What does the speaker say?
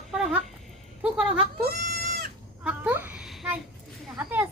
করো, হক থু করো, হক থু, হক থু। নাই, হাতে।